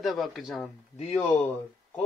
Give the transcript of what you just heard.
De bakacaksın diyor.